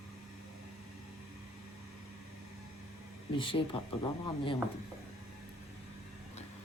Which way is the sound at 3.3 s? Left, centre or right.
Centre.